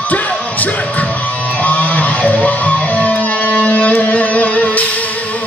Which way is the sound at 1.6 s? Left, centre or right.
Left.